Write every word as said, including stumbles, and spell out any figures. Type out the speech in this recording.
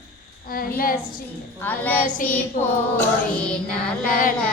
అలసి అలసిపోయిన.